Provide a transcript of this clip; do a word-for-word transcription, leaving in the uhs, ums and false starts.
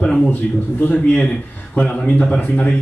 Para músicos. Entonces viene con herramientas para afinar.